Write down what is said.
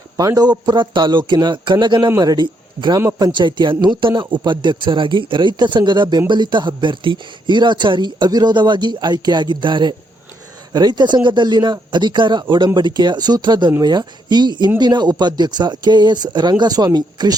ಪಾಂಡವಪುರ ತಾಲೂಕಿನ ಕನಗನಮರಡಿ ಗ್ರಾಮ ಪಂಚಾಯಿತಿಯ ನೂತನ ಉಪಾಧ್ಯಕ್ಷರಾಗಿ ರೈತ ಸಂಘದ ಬೆಂಬಲಿತ ಅಭ್ಯರ್ಥಿ ಹೀರಾಚಾರಿ ಅವಿರೋಧವಾಗಿ ಆಯ್ಕೆಯಾಗಿದ್ದಾರೆ. ರೈತ ಸಂಘದಲ್ಲಿನ ಅಧಿಕಾರ ಒಡಂಬಡಿಕೆಯ ಸೂತ್ರದನ್ವಯ ಈ ಹಿಂದಿನ ಉಪಾಧ್ಯಕ್ಷ ಕೆಎಸ್ ರಂಗಸ್ವಾಮಿ ಕೃಷಿ.